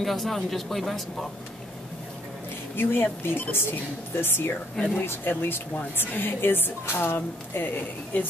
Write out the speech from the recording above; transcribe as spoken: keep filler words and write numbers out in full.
Else out and just play basketball. You have beat this team this year, mm-hmm. at least at least once. Mm-hmm. Is um, is